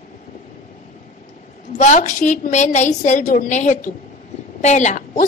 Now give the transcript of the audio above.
worksheet में नई cell जोड़ने हेतु पहला, उस